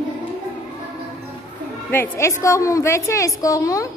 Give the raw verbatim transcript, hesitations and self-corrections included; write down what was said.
վեց։ Այս կողմում վեց է, այս կողմում։